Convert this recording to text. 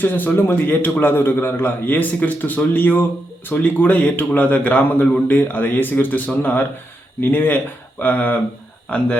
சொல்லும்போது ஏற்றுக்கொள்ளாத இருக்கிறார்களா? இயேசு கிறிஸ்து சொல்லி கூட ஏற்றுக்கொள்ளாத கிராமங்கள் உண்டு. அதை இயேசு கிறிஸ்து சொன்னார். நினைவே அந்த